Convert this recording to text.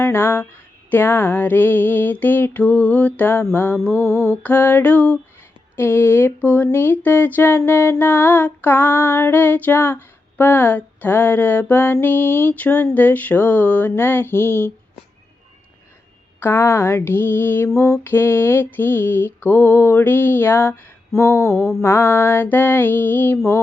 ત્યારે દીઠું તમ મુખડું, એ પુનિત જનના કાળજા પથ્થર બની ચૂંદશો નહીં. કાઢી મુખેથી કોળિયા મોંમાં દઈ.